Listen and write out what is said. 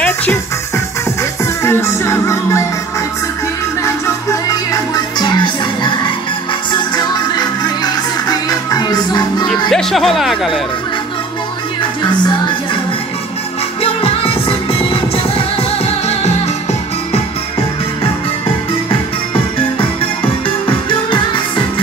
E deixa rolar, galera.